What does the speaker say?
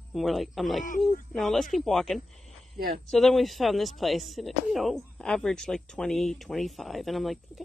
And I'm like, no, let's keep walking. Yeah. So then we found this place, and it, you know, average like 20, 25. And I'm like, okay.